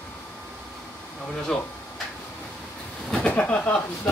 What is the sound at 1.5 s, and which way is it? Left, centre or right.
Speech, centre.